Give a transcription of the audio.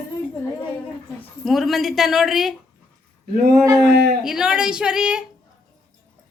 ಮೂರು ಮಂದಿ ತ ನೋಡ್ರಿ. ಇಲ್ಲಿ ನೋಡು ಈಶ್ವರಿ.